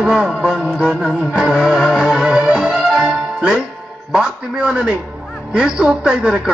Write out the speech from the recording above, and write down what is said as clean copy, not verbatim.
ಬಂದನಂತ. ಲೇ ಬಾರ್ತಿಮೇವನನೇ, ಏಸು ಹೋಗ್ತಾ ಇದ್ದಾರೆ.